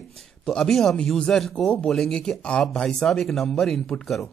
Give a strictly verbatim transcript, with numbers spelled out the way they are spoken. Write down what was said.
तो अभी हम यूजर को बोलेंगे कि आप भाई साहब एक नंबर इनपुट करो।